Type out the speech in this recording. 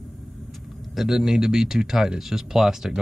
It didn't need to be too tight. It's just plastic.